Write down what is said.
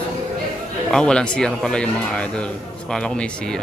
Ah, walang CR pala yung mga idol. So, kala ko may CR.